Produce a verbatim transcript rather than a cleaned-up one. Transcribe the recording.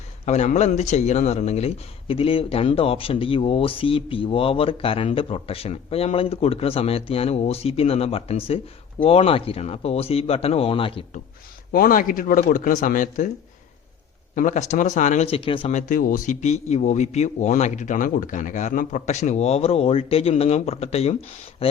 അപ്പോൾ നമ്മൾ എന്ത് ചെയ്യണം എന്ന് പറഞ്ഞിട്ടുണ്ടെങ്കിൽ ഇതിൽ രണ്ട് ഓപ്ഷൻ ഉണ്ട്. ഈ O C P, over current protection. അപ്പോൾ നമ്മളിത് കൊടുക്കുന്ന സമയത്ത് ഞാൻ O C P എന്ന് പറഞ്ഞ ബട്ടൺസ് ഓൺ ആക്കിയിട്ടാണ്. അപ്പോൾ O C P button on ആക്കിയിട്ടു. On ആക്കിയിട്ട് ഇവിടെ കൊടുക്കുന്ന സമയത്ത് നമ്മൾ കസ്റ്റമർ സാധനങ്ങൾ ചെക്ക് ചെയ്യുന്ന സമയത്ത് O C P ഈ O V P on ആക്കിയിട്ടാണ് കൊടുക്കാൻ. കാരണം protection over voltage ഉണ്ടെങ്കിൽ പ്രൊട്ടക്ട് ചെയ്യും. അതേ.